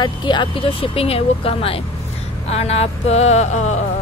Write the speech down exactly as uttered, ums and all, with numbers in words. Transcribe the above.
कि आपकी जो शिपिंग है वो कम आए एंड आप।